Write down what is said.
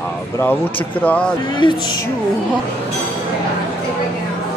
Bravo, Vuče Kraljiću.